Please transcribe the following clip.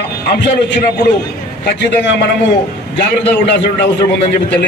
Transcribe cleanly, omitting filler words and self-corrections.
అంశాలు వచ్చినప్పుడు ఖచ్చితంగా మనము జాగ్రత్తగా ఉండాల్సిన అవసరం ఉందని చెప్పి.